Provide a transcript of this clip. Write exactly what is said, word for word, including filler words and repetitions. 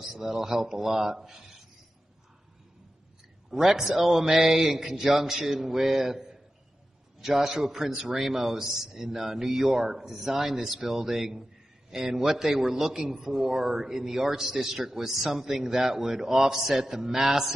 So that'll help a lot. Rex O M A, in conjunction with Joshua Prince Ramos in uh, New York, designed this building, and what they were looking for in the Arts District was something that would offset the massive